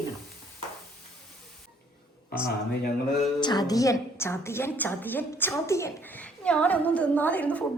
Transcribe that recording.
ആ ഞങ്ങള് ചതിയൻ ചതിയൻ ചതിയൻ ചതിയൻ. ഞാനൊന്നും തിന്നാതിരുന്ന് ഫുഡ്.